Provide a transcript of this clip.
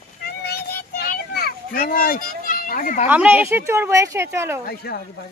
আমরা এসে চড়বো, এসে চলো।